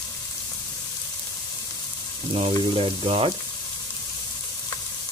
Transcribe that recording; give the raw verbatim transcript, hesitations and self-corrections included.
Now we will add curd.